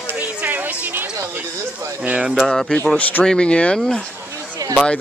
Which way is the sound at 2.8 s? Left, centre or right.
Left.